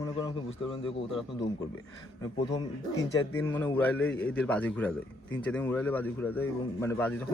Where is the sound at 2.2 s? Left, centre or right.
Centre.